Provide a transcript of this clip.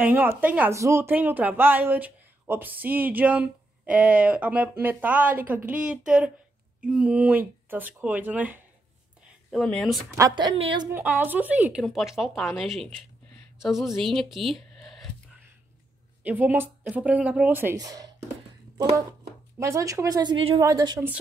Tem, ó, tem azul, tem ultraviolet, obsidian, a metálica, glitter e muitas coisas, né? Pelo menos, até mesmo a azulzinha, que não pode faltar, né, gente? Essa azulzinha aqui, eu vou apresentar pra vocês. Mas antes de começar esse vídeo, vai deixando seu